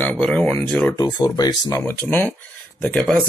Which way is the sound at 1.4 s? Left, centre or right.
Left.